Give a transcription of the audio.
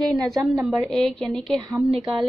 गई नज़म नंबर 1 यानी कि हम निकाले।